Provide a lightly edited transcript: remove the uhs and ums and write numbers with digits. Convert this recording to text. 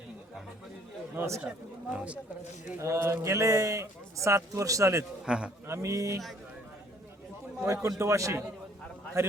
नमस्कार. नमस्कार. गेले 7 वर्ष झालेत हां हां आम्ही वैकुंठवाशी. हरी.